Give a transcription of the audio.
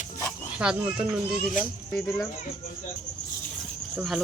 স্বাদ মতো নুন দিয়ে দিলাম। তো ভালো।